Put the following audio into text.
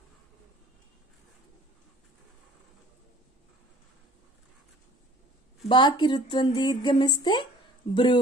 బాకి రుత్వం దీర్ఘమిస్తే బ్రూ.